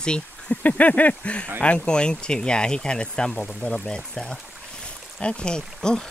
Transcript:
I'm going to, yeah, he kind of stumbled a little bit, so. Okay. Oh.